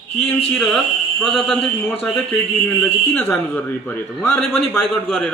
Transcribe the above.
TMC र प्रजातान्त्रिक मोर्चाकै trade युनियनलाई चाहिँ किन जानु जरुरी पर्यो त? उहाँहरूले पनि बाइकट गरेर।